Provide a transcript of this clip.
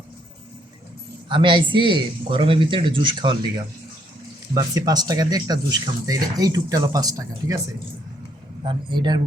আমি আইছি গরমের ভিতরে একটু জুস খাওয়ার লিগা, ভাবছি 5 টাকা দিয়ে একটা জুস খাবো। তাই এটা এই টুকটা হলো 5 টাকা, ঠিক আছে? কারণ এইটার।